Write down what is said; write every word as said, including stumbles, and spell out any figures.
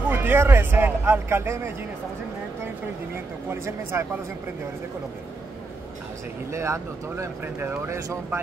Gutiérrez, el alcalde de Medellín, estamos en un evento de emprendimiento. ¿Cuál es el mensaje para los emprendedores de Colombia? A seguirle dando, todos los emprendedores son